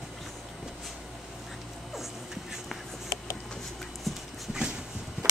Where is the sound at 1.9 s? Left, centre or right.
Centre.